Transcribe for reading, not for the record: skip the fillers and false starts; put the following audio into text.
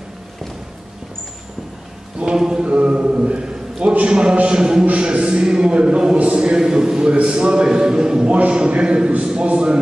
Očima naše duše sinulo je novo svjetlo Tvoje slave, dok u Božjem djetetu spoznajemo.